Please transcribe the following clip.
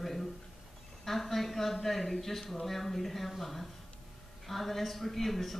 Through. I thank God daily just for allowing me to have life. I've asked forgiveness of